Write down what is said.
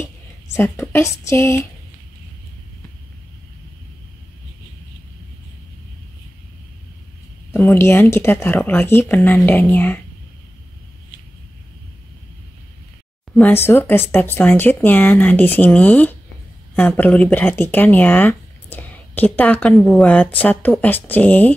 1 SC. Kemudian kita taruh lagi penandanya. Masuk ke step selanjutnya. Nah, di sini perlu diperhatikan ya. Kita akan buat 1 SC.